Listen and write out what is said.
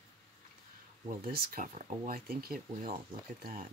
Will this cover? Oh, I think it will. Look at that.